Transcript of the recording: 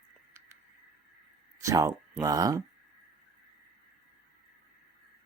6 5။